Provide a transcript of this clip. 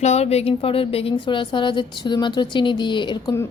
Flour, baking powder, baking soda ছাড়া যে শুধুমাত্র চিনি দিয়ে এরকম।